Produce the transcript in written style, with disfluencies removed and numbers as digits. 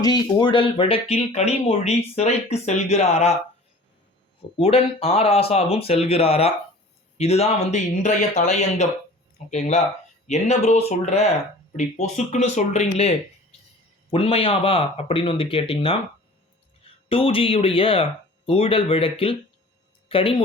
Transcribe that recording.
2G ஊழல் வழக்கில் கனிமொழி சிறைக்கு செல்கிறாரா? உடன் ஆ ராசாவும் செல்கிறாரா? இதுதான் வந்து இன்றைய தலையங்கம். ஓகேங்களா? என்ன ப்ரோ சொல்ற, இப்படி பொசுக்குன்னு சொல்றீங்களே, உண்மையாவா அப்படின்னு வந்து கேட்டிங்கன்னா, 2Gயுடைய ஊழல் வழக்கில் கனிமொழி.